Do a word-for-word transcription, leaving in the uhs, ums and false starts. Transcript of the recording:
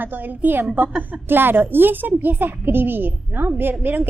Todo el tiempo. Claro, y ella empieza a escribir, ¿no? Vieron que